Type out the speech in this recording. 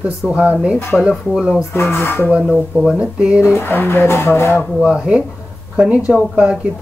सुहाने फल फूलों से युक्त वन उपवन तेरे अंदर भरा हुआ है. खनिजों का.